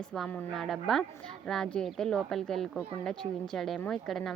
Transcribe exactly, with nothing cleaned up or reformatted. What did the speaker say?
స్వామి ఉన్నాడబ్బా. రాజు అయితే లోపలికి వెళ్ళుకోకుండా చూపించాడేమో ఇక్కడ.